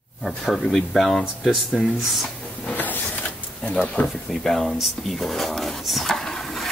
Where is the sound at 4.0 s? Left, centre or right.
Left.